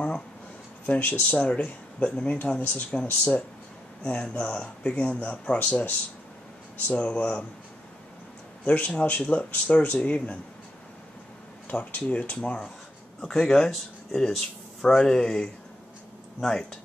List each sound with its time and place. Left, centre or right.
0.8 s speech: left
8.6 s speech: left
11.7 s speech: left
13.2 s speech: centre